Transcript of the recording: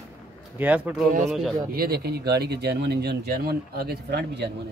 Gas petrol दोनों चालू। ये देखें जी गाड़ी के genuine engine, genuine आगे से फ्रंट भी जेनुअन है।